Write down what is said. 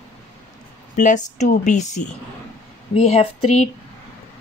plus 2BC. We have three.